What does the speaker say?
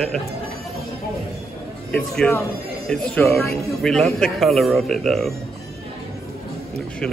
It's good. It's strong. We love the colour of it though. Looks really